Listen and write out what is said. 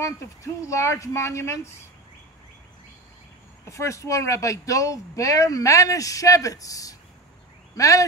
Front of two large monuments. The first one, Rabbi Dov Ber Manischewitz.